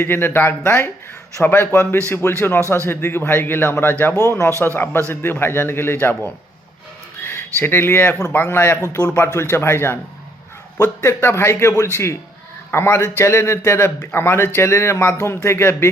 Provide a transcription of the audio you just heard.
জেনে ডাক দেয়, সবাই কম বেশি বলছে নওশাদ সিদ্দিকী ভাই গেলে আমরা যাব, নওশাদ আব্বাস সিদ্দিকী ভাইজান গেলে যাব। সেটা নিয়ে এখন বাংলায় এখন তোলপাড় চলছে ভাইজান। প্রত্যেকটা ভাইকে বলছি, আমার চ্যানেলের মাধ্যম থেকে।